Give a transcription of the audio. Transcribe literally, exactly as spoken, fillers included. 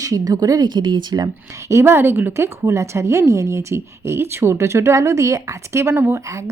সিদ্ধ করে রেখে দিয়েছিলাম। এবার এগুলোকে খোলা ছাড়িয়ে নিয়ে নিয়েছি। এই ছোট ছোট আলু দিয়ে আজকে বানাবো এক।